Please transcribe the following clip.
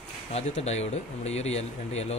ആദ്യത്തെ ഡയോഡ് നമ്മൾ ഈ ഒരു രണ്ട് യെല്ലോ